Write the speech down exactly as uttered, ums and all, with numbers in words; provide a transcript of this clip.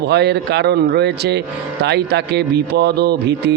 ভয়ের কারণ রয়েছে, তাই তাকে বিপদ ও ভীতি।